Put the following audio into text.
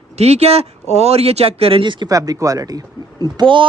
ठीक है। और ये चेक करें जी इसकी फैब्रिक क्वालिटी, बहुत।